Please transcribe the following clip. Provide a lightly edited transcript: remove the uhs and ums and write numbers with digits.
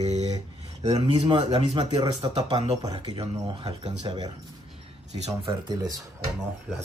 La misma tierra está tapando para que yo no alcance a ver si son fértiles o no las